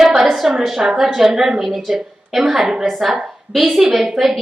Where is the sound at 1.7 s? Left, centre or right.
Centre.